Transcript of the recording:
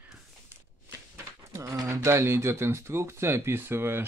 Далее идет инструкция, описывая,